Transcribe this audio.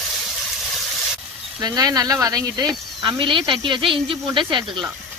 வெங்காயம் நல்லா வதங்கிட்டு அம்மிலேயே தட்டி வச்ச இஞ்சி பூண்டை சேர்த்துக்கலாம்.